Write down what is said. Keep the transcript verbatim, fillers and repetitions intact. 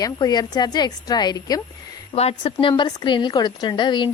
Courier charge extra ആയിരിക്കും. WhatsApp number സ്ക്രീനിൽ കൊടുത്തിട്ടുണ്ട്. വീണ്ടും.